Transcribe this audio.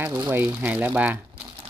Của quay 203.